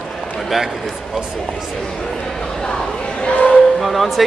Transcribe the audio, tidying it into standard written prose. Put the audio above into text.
My back is also reset. Come on, Onsi.